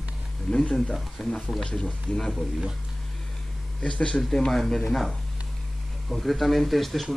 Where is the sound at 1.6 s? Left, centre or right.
Centre.